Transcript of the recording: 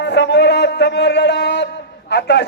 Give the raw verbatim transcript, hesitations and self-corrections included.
समोरासमोर लढत आता.